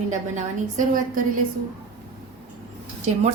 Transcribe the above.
ભીંડા બનાવવાની શરૂઆત કરી લેશું. જે.